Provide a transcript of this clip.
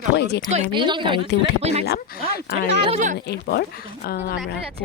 এই যেখানে আমি গাড়িতে উঠে পড়লাম। আর এরপর আমরা।